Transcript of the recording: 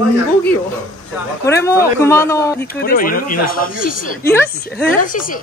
고기요。これも熊の肉です。イノシシ。イノシシ。イノシシ。